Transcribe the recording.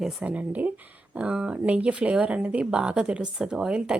వేసానండి. నెయ్యి ఫ్లేవర్ అనేది బాగా తెలుస్తుంది. ఆయిల్.